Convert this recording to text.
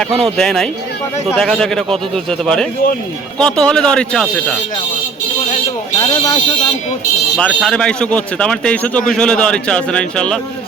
এখনো দেয় নাই, তো দেখা যাক এটা কত দূর যেতে পারে। কত হলে দেওয়ার ইচ্ছা আছে এটা? 2250 দাম করছে। 2250 করছে, তার মানে 2300 2400 হলে দেওয়ার ইচ্ছা আছে না ইনশাল্লাহ।